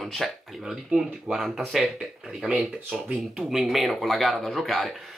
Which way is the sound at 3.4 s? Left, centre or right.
Centre.